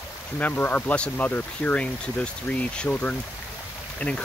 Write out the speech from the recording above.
Remember our Blessed Mother appearing to those three children and